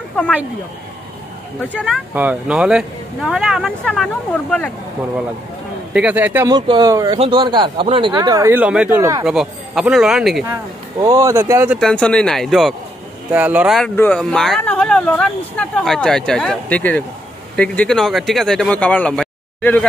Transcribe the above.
কমাই দিয়ক, হৈছে না? হয়, নহ'লে? নহ'লে আমাৰ নিচিনা মানুহ মৰিব লাগিব। মৰিব লাগিব। ঠিক আছে, এতিয়া মোৰ এখন দোকান কাৰ? আপোনাৰ নেকি? এইটো এই ল'ম, এইটো ল'ম, ৰ'ব। আপোনাৰ ল'ৰাৰ নেকি? অ', তেতিয়াহ'লেতো টেনশ্যনেই নাই দিয়ক। ল'ৰাৰ মাক নহ'লেও ল'ৰাৰ নিচিনাতো হয়। আচ্ছা, আচ্ছা, আচ্ছা, ঠিক, ঠিক, যি কি নহওক, ঠিক আছে, এতিয়া মই কাভাৰ ল'ম ভাই।